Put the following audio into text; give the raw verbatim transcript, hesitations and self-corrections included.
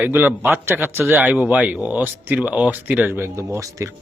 এগুলোর বাচ্চা কাচ্চা যে আইবো ভাই, অস্থির অস্থির আসবে, একদম অস্থির।